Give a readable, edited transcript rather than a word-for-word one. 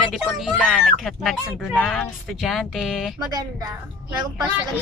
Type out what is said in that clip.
Di Polila, nagsundo ng estudyante. Maganda. Meron pa silang